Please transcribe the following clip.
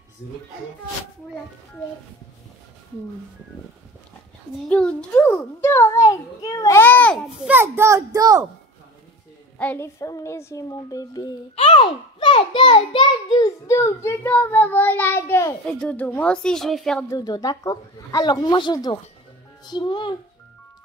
Doudou, doré. Hey, fais dodo. Allez, ferme les yeux, mon bébé. Hey, fais dodo, doudou, doudou, Fais dodo. Moi aussi, je vais faire dodo, d'accord? Alors, moi, je dors. Simon.